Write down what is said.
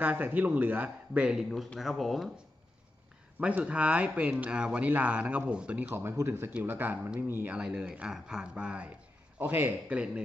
กายแสงที่หลงเหลือเบลินุสนะครับผม ใบสุดท้ายเป็นวานิลานะครับผม ตัวนี้ขอไม่พูดถึง skill แล้วกัน มันไม่มีอะไรเลย อ่ะผ่านไป โอเค เกรด